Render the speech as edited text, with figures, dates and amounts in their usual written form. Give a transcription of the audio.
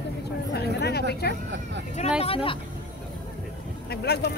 Picture? Nice, no? Nag-vlog ba?